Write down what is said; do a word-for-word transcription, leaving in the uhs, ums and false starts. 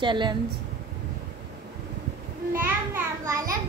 Challenge. मैं ma'am वाला।